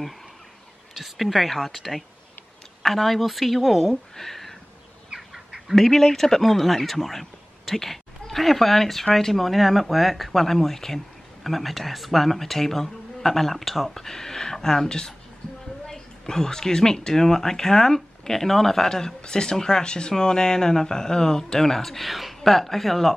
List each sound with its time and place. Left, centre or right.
0.9 s speech: centre
5.1 s duck: centre
5.9 s speech: centre